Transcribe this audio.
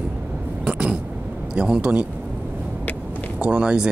いや本当にコロナ以前。